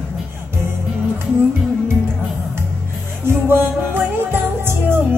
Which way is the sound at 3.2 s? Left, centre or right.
Right.